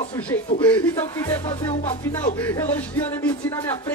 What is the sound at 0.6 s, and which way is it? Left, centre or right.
Speech, centre.